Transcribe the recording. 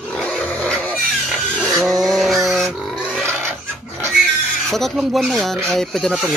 So, sa 3 buwan na yan ay pwede na pong